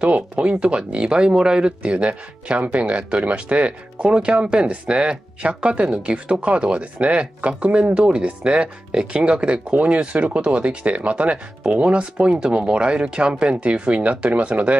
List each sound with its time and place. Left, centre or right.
0.0 s speech: right